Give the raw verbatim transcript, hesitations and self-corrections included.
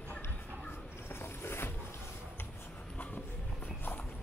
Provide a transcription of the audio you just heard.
(no speech)